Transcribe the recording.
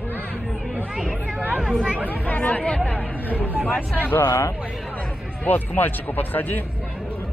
Да. Вот к мальчику подходи.